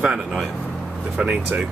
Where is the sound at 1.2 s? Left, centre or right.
Right.